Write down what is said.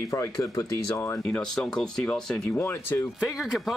You probably could put these on, you know, Stone Cold Steve Austin if you wanted to. Figure can pose.